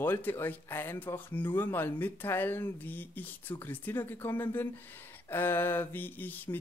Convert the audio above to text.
Wollte euch einfach nur mal mitteilen, wie ich zu Christina gekommen bin, wie ich mit